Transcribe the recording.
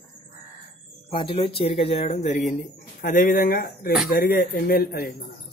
పార్టీలో చేరిక చేయడం జరిగింది. అదేవిధంగా రేపు జరిగే ఎమ్మెల్యే అదే మన.